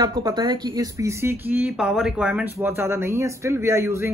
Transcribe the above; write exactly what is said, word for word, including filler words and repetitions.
आपको पता है कि इस पीसी की पावर रिक्वायरमेंट्स बहुत ज्यादा नहीं है, still we are using.